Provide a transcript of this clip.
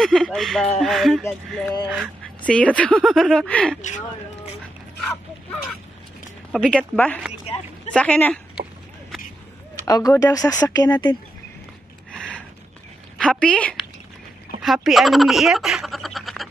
Bye-bye. God bless. See you tomorrow. Tomorrow. Mabigat ba? Sa akin na. O, go daw, sasakyan natin. Happy? Happy, Aling Liit?